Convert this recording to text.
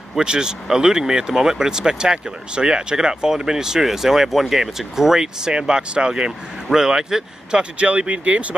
Which is eluding me at the moment, but it's spectacular. So yeah, check it out, Fallen Dominion Studios. They only have one game. It's a great sandbox style game. Really liked it. Talked to Jellybean Games about